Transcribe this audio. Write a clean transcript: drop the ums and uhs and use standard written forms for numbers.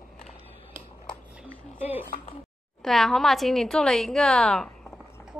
对啊，黄马琴，你做了一个。